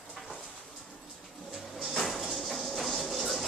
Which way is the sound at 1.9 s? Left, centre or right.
Centre.